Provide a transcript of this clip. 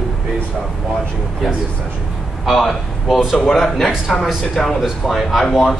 Based off watching previous sessions. Well, so next time I sit down with this client, I want